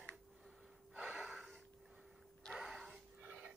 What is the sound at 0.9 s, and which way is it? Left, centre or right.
Gasp, right.